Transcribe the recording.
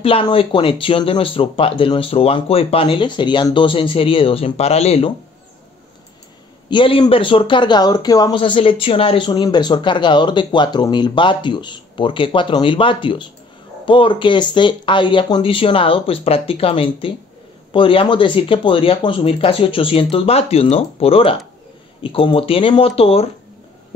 Plano de conexión de nuestro banco de paneles, serían dos en serie, dos en paralelo. Y el inversor cargador que vamos a seleccionar es un inversor cargador de 4000 vatios. ¿Por qué 4000 vatios? Porque este aire acondicionado, pues prácticamente podríamos decir que podría consumir casi 800 vatios, ¿no? Por hora. Y como tiene motor,